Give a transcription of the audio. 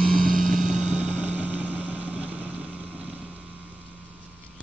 (no speech)